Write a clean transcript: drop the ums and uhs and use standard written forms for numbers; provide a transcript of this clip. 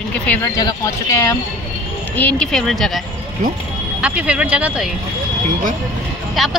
इनके फेवरेट जगह पहुंच चुके हैं हम। ये इनकी फेवरेट जगह है। क्यों? आपकी फेवरेट जगह तो ये। क्यों पर? आपका।